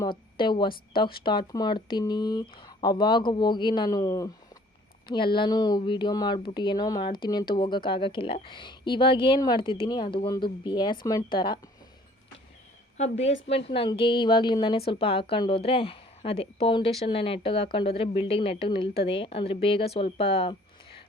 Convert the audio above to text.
ಮತ್ತೆ ಹೊಸ್ದಾಗಿ ಸ್ಟಾರ್ಟ್ ಮಾಡ್ತೀನಿ. ಅವಾಗ ಹೋಗಿ ನಾನು ಎಲ್ಲನೂ ವೀಡಿಯೋ ಮಾಡಿಬಿಟ್ಟು ಏನೋ ಮಾಡ್ತೀನಿ ಅಂತ ಹೋಗೋಕ್ಕಾಗೋಕ್ಕಿಲ್ಲ. ಇವಾಗ ಏನು ಮಾಡ್ತಿದ್ದೀನಿ, ಅದು ಒಂದು ಬೇಸ್ಮೆಂಟ್ ಥರ. ಆ ಬೇಸ್ಮೆಂಟ್ ನನಗೆ ಇವಾಗಲಿಂದನೇ ಸ್ವಲ್ಪ ಹಾಕ್ಕೊಂಡೋದ್ರೆ, ಅದೇ ಫೌಂಡೇಶನ್ನ ನೆಟ್ಟಗೆ ಹಾಕ್ಕೊಂಡೋದ್ರೆ ಬಿಲ್ಡಿಂಗ್ ನೆಟ್ಟಗೆ ನಿಲ್ತದೆ. ಅಂದರೆ ಬೇಗ ಸ್ವಲ್ಪ.